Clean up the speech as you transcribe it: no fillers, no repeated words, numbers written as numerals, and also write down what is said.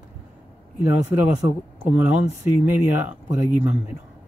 Y la basura pasó como a las 11:30 por aquí más o menos.